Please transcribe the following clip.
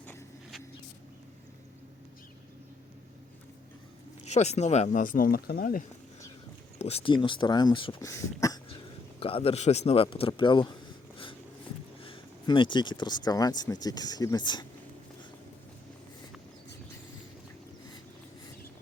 Щось нове в нас знов на каналі. Постійно стараємось, щоб в кадр щось нове потрапляло. Не тільки Трускавець, не тільки Східниця.